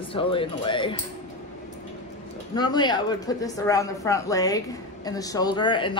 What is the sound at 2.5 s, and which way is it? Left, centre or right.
Speech, centre.